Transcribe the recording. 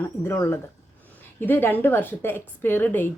ഇതിലുള്ളത്. ഇത് 2 വർഷത്തെ എക്സ്പയറി ഡേറ്റ്.